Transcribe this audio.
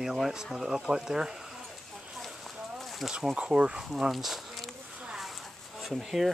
Lights, another uplight there. This one cord runs from here.